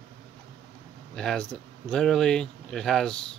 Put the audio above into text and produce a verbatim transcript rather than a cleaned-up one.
It has, literally, it has.